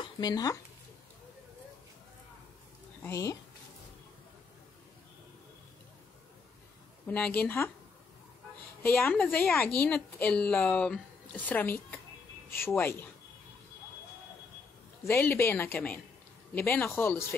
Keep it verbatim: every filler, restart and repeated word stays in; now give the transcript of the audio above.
منها اهي ونعجنها. هي عاملة زي عجينة السيراميك شوية، زي اللبانة كمان، لبانة خالص في.